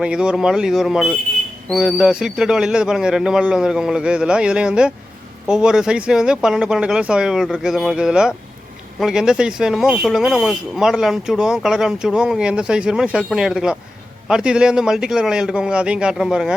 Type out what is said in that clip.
இது ஒரு மாடல், இது ஒரு மாடல். உங்களுக்கு இந்த சில்க் த்ரெட் வளையல் இது பாருங்கள், ரெண்டு மாடல் வந்துருக்கு உங்களுக்கு இதில். இதுலேயும் வந்து ஒவ்வொரு சைஸ்லேயும் வந்து 12 12 கலர்ஸ் அவைலபிள் இருக்குது உங்களுக்கு. இதில் உங்களுக்கு எந்த சைஸ் வேணுமோ சொல்லுங்கள், நம்ம மாடல் அனுப்பிச்சி விடுவோம், கலர் அனுப்பிச்சி விடுவோம். உங்களுக்கு எந்த சைஸ் வேணுமோ செலக்ட் பண்ணி எடுத்துக்கலாம். அடுத்து இதுலேயே வந்து மல்டி கலர் வளையல் இருக்கு உங்களுக்கு, அதையும் காட்டுறேன் பாருங்கள்.